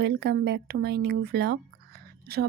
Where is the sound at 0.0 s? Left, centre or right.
Right.